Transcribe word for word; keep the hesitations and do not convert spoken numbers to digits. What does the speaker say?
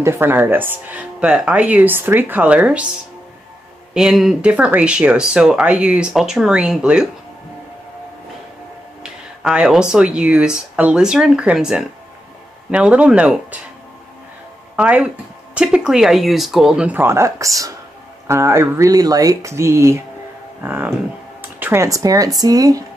Different artists. But I use three colors in different ratios. So I use ultramarine blue. I also use alizarin crimson. Now, a little note. I typically I use golden products. Uh, I really like the um, transparency.